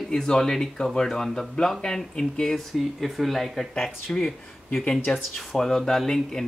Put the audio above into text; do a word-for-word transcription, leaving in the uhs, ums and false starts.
Is already covered on the blog, and in case you, if you like a text view, you can just follow the link in.